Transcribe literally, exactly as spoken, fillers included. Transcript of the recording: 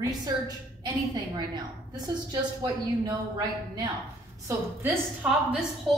Research anything right now. This is just what you know right now. So this top, this whole